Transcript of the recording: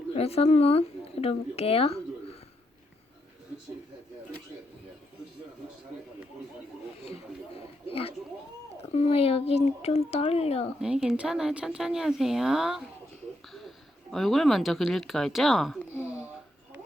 그래서 한번 그려볼게요. 야, 엄마 여긴 좀 떨려. 네, 괜찮아요. 천천히 하세요. 얼굴 먼저 그릴 거죠? 네.